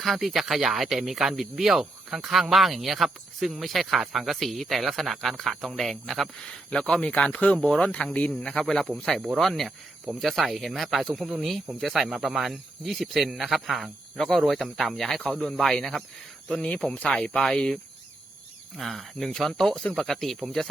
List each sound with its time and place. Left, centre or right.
0.0 s speech: centre
6.7 s speech: centre
7.6 s speech: centre
8.6 s speech: centre
16.6 s speech: centre
18.8 s speech: centre